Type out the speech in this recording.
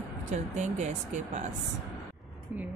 चलते हैं गैस के पास। ये।